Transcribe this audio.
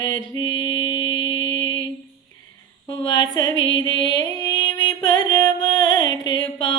Vasavi Devi Parama.